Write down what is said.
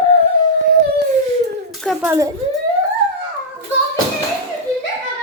Kapalı. Zombilerin yüzünden.